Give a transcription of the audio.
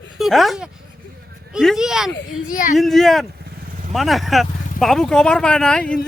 হ্যাঁ, ইঞ্জিয়ান। ইঞ্জিয়ান, মানে বাবু কভার পায় না।